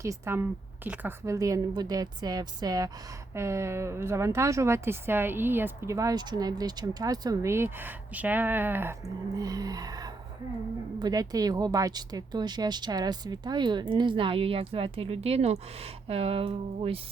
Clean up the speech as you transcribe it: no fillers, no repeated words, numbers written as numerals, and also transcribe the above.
Якісь там кілька хвилин буде це все завантажуватися, і я сподіваюся, що найближчим часом ви вже будете його бачити. Тож я ще раз вітаю, не знаю, як звати людину. Ось.